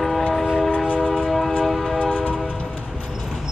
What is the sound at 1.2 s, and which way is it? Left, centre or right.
Train, centre.